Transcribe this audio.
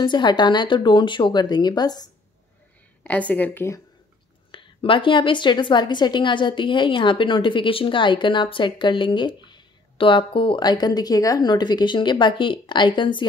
से हटाना है तो don't show कर देंगे, बस ऐसे करके। बाकी यहाँ पे स्टेटस बार की सेटिंग आ जाती है। यहाँ पे नोटिफिकेशन का आइकन आप सेट कर लेंगे तो आपको आइकन दिखेगा नोटिफिकेशन के। बाकी आइकन्स।